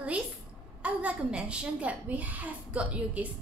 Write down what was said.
Least, I would like to mention that we have got Yugis